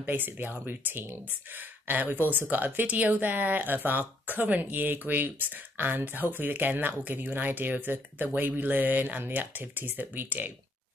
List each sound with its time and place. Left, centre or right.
0.0 s speech: right